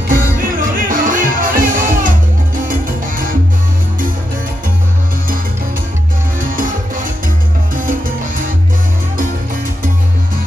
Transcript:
Libro, libro, libro, libro.